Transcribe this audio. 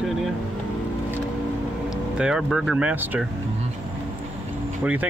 Good, yeah. They are Burgermaster. What do you think?